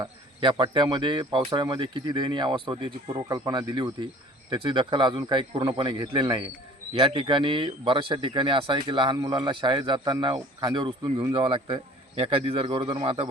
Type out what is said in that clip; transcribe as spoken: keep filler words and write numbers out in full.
या पट्ट्यामध्ये पावसाळ्यामध्ये किती दयनीय अवस्था होती याची पूर्वकल्पना दिली होती, त्याची दखल अजून काही पूर्णपणे घेतलेली नाही. या ठिकाणी बऱ्याचशा ठिकाणी असं आहे की लहान मुलांना शाळेत जाताना खांद्यावर उचलून घेऊन जावं लागतं. एखादी जर गरोदर माता.